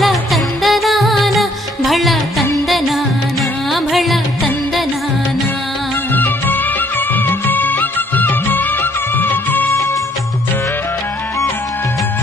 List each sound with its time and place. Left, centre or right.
0.0 s music: centre
3.7 s music: centre
6.1 s music: left
7.2 s music of bollywood: left